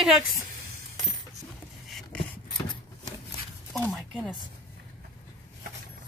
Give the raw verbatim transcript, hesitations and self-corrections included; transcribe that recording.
Hooks. Oh my goodness.